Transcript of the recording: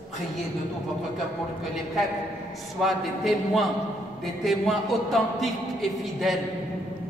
Priez de tout votre cœur pour que les prêtres soient des témoins authentiques et fidèles.